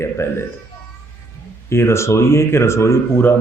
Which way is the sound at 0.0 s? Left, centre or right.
Left.